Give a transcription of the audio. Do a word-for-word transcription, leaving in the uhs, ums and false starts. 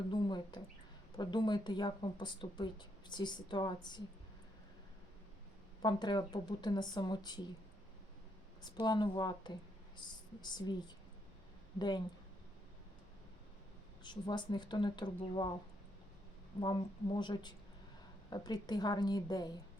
Продумайте, продумайте, як вам поступити в цій ситуації. Вам треба побути на самоті, спланувати с- свій день, щоб вас ніхто не турбував. Вам можуть е, прийти гарні ідеї.